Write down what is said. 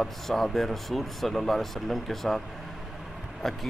सहाब रसूल सल्लल्लाहु अलैहि वसल्लम के साथ।